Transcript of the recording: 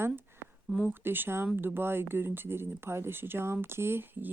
Muhteşem Dubai görüntülerini paylaşacağım ki.